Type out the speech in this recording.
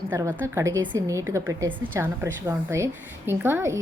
తర్వాత కడిగేసి నీట్గా పెట్టేసి చాలా ఫ్రెష్గా ఉంటాయి. ఇంకా.